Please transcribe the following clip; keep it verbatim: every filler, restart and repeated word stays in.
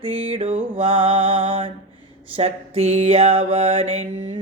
ശക്തിയവനെൻ.